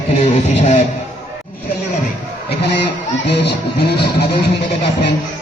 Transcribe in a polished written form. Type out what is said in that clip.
OC সাহেব এখানে যে যিনি সাধারণ সম্পাদক আছেন।